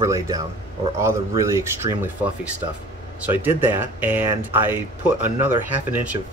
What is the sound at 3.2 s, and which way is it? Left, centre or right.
Speech, centre.